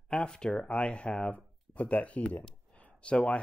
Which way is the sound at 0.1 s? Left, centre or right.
Centre.